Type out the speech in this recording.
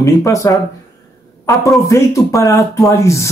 Domingo passado. Aproveito para atualizar.